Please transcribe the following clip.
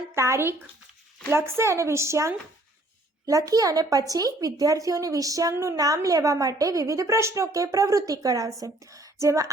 તારીખ લખશે અને વિષયાંક લખી અને પછી વિદ્યાર્થીઓની વિષયાંગનું નામ લેવા માટે વિવિધ પ્રશ્નો કે પ્રવૃત્તિ કરાવશે, જેમાં.